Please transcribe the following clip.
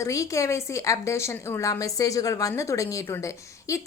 KYC updation ഉള്ള മെസ്സേജുകൾ വന്നു തുടങ്ങിയിട്ടുണ്ട്.